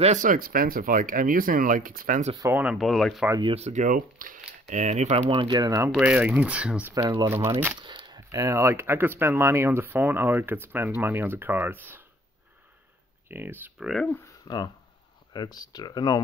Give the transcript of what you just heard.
They're so expensive. Like, I'm using like expensive phone I bought like 5 years ago, and if I want to get an upgrade, I need to spend a lot of money. And like, I could spend money on the phone, or I could spend money on the cards. Okay, Spriel. Oh, extra. No,